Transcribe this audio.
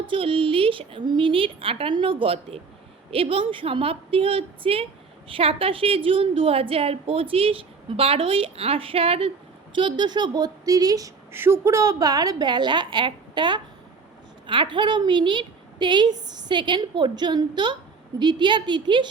40 minute 58 গতে এবং সমাপ্তি হচ্ছে 27শে জুন 2025, 12ই আষাঢ় 1432 শুক্রবার বেলা 1টা 18 মিনিট 23 সেকেন্ড পর্যন্ত দ্বিতীয়া তিথি।